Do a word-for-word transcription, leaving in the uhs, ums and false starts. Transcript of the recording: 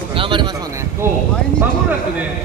頑張りましょうね。まもなくね。